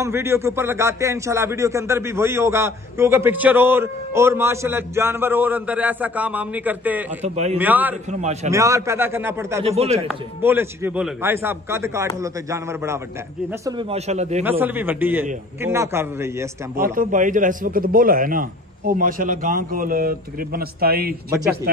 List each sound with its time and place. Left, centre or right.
0.0 s speech: centre
7.2 s a man's voice: right
7.5 s speech: centre
8.1 s a man's voice: right
8.5 s speech: centre
9.7 s a man's voice: right
10.0 s speech: centre
13.7 s a man's voice: right
14.4 s speech: centre
16.8 s a man's voice: right